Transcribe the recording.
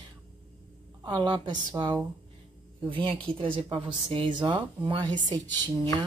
Olá, pessoal. Eu vim aqui trazer para vocês, ó, uma receitinha.